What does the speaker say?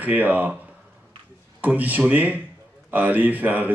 Prêt à conditionner, à aller faire un